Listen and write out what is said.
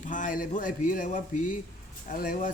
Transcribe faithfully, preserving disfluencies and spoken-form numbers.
พายอะไรพวกไอ้ผีอะไรว่าผีอะไรว่า